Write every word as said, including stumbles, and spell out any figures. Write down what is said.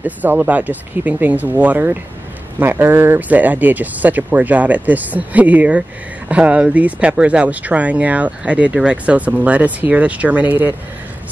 This is all about just keeping things watered. My herbs that I did just such a poor job at this year. Uh, these peppers I was trying out. I did direct sow some lettuce here that's germinated.